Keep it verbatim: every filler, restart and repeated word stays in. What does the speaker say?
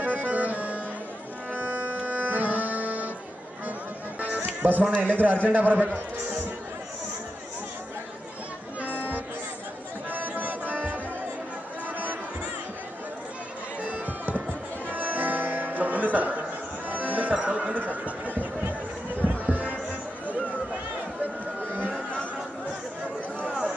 ಬಸವಣ್ಣ ಎಲ್ಲಿದ್ರು ಅರ್ಜೆಂಟ ಬರ್ಬೇಕು. ಸ್ವಲ್ಪ ಮುಂದೆ ಸರ್, ಮುಂದೆ ಸರ್, ಸ್ವಲ್ಪ ಮುಂದೆ ಸರ್.